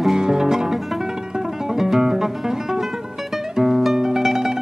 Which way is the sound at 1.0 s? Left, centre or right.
Centre.